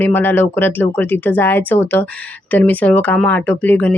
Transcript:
मला लवकरात लवकर तिथं जायचं होतं. तर मी सर्व कामं आटोपली. गणेश.